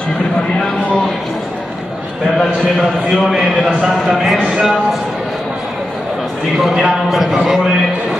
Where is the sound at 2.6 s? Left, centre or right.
Centre.